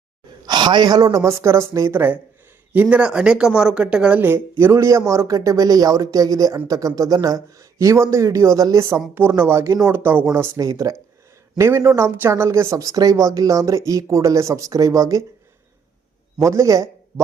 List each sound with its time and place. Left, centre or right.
0.4 s speech: right
1.2 s speech: right
2.9 s speech: centre
4.2 s speech: right
9.1 s speech: right
10.6 s speech: right
12.7 s speech: right
16.4 s speech: right